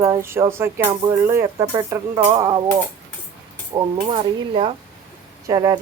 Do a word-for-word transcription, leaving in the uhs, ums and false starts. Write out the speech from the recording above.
ദുരിതാശ്വാസ ക്യാമ്പുകളിൽ എത്തപ്പെട്ടിട്ടുണ്ടോ ആവോ, ഒന്നും അറിയില്ല. ചിലർ.